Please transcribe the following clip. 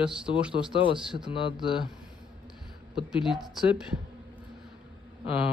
Из того, что осталось, это надо подпилить цепь.